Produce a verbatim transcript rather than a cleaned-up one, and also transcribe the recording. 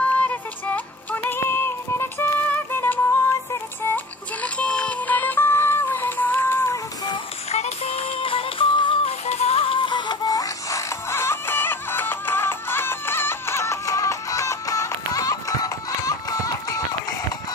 ரசிச்ச, உன்னையே நினைச்ச தினமும் சிரிச்ச, ஜிமிக்கி நடுவா உன்னை நான் ஒளிச்ச, கடைசி வரைக்கும் உசரா வருவேன்.